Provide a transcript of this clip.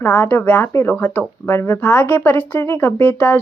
વ્યાપેલો હતો. વન વિભાગે પરિસ્થિતિની ગંભીરતા.